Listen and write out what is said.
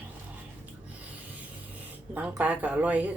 หนังปลาก็อร่อยคือ